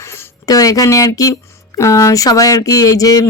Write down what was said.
তো এখানে আর কি সবাই আর কি এই যে।